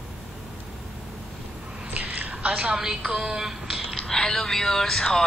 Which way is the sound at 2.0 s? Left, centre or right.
Right.